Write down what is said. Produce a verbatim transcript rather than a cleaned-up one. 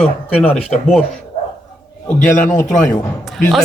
Yok, kenar işte boş. O gelen oturan yok. Biz de